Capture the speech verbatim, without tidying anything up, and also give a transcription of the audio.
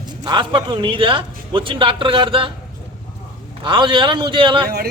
Hospital నీదా, వచ్చిన doctor గారిదా? ఆమె చేయాలా, నువ్వు చేయాలా?